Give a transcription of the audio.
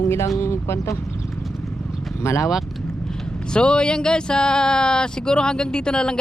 Ilang kwanto malawak. So yan guys, siguro hanggang dito na lang.